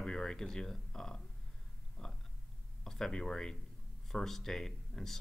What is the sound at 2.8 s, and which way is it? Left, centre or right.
Speech, centre.